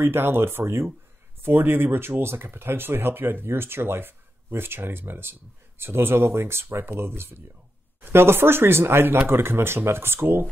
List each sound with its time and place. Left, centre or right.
0.0 s speech: right